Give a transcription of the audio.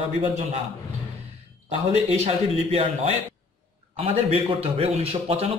বিভাজ্য না, তাহলে এই সালটি লিপ ইয়ার নয়। আমাদের বের করতে হবে 1995।